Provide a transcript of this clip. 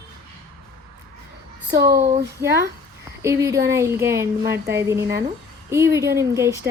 So yeah, ಈ ವಿಡಿಯೋನ ಇಲ್ಲಿಗೆ ಎಂಡ್ ಮಾಡ್ತಾ ಇದ್ದೀನಿ ನಾನು. ಈ ವಿಡಿಯೋ ನಿಮಗೆ ಇಷ್ಟ.